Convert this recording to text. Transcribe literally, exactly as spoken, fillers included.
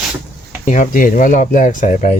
นี่ครับจะเห็นว่ารอบแรกใส่ไป